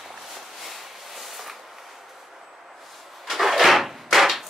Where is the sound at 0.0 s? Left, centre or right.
Centre.